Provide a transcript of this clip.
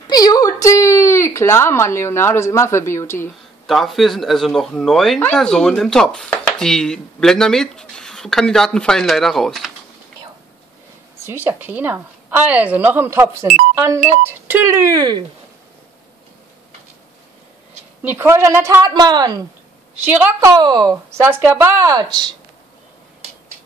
Beauty! Klar, Mann, Leonardo ist immer für Beauty. Dafür sind also noch 9 Personen im Topf. Die Blendermed-Kandidaten fallen leider raus. Süßer Kleiner. Also, noch im Topf sind Annette Tülü, Nicole Jeanette Hartmann, Scirocco, Saskia Bartsch.